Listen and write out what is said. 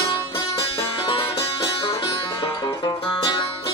(no speech)